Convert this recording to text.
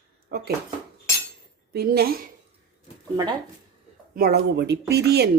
Okay, പിന്നെ നമ്മുടെ മുളക് പൊടി, പിരിയൻ.